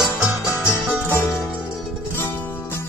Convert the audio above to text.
(no speech)